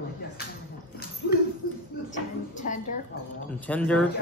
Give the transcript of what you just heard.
Tender. And tender.